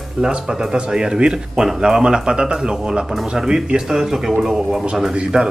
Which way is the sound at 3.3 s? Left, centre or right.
Centre.